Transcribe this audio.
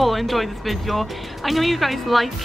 All enjoy this video. I know you guys like